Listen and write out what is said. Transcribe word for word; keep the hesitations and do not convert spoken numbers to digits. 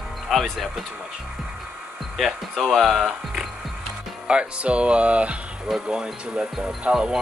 Obviously, I put too much. Yeah, so, uh, all right, so uh, we're going to let the palate warm.